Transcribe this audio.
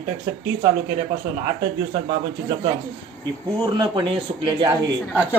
Tax T चालू केल्यापासून 8च दिवसात बाबांची जखम ही पूर्णपणे सुकलेली आहे. अच्छा.